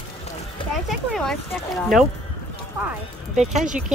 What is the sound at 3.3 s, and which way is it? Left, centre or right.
Speech, right.